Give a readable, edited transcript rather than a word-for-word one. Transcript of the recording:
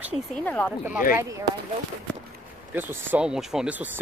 Actually seen a lot of them already around locally. This was so much fun. This was